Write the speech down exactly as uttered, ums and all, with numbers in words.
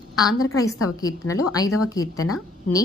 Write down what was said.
ఆంధ్ర క్రైస్తవ కీర్తనలు ఐదవ కీర్తన. నీ.